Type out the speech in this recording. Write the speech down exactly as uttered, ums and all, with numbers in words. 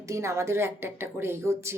দিন আমাদেরও একটা একটা করে এগোচ্ছে।